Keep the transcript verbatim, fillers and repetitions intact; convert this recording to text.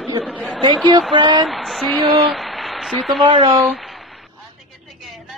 Thank you, friend. See you. See you tomorrow. Ah, sige, sige.